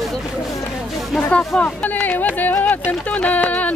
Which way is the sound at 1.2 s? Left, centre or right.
Left.